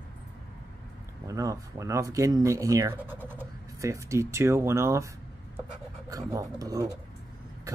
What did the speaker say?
One off. One off getting it here. 52, one off. Come on, blue.